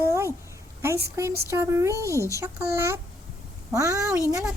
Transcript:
ย ไอศครีมสตรอเบอรี่ช็อกโกแลต ว้าว อย่างนั้นเรา